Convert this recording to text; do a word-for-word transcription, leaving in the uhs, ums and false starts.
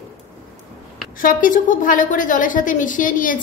সব কিছু খুব ভালো করে জলের সাথে মিশিয়ে নিয়েছি।